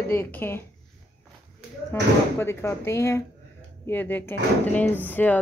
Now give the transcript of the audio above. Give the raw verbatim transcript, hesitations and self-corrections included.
देखें, हम आपको दिखाते हैं। ये देखें कितने ज़्यादा।